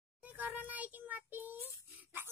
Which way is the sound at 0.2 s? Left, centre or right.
Right.